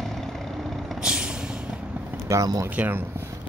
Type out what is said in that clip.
Got him on camera.